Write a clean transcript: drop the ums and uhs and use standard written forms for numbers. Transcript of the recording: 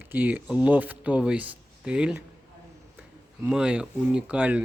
Такий лофтовий стиль. Має унікальний.